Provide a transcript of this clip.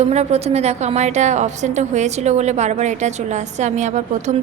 তোমরা প্রথমে দেখো, আমার এটা অপশানটা হয়েছিল বলে বারবার এটা চলে আসছে। আমি আবার প্রথম।